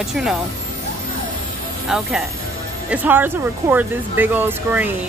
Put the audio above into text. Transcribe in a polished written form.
You know. Okay. It's hard to record this big old screen.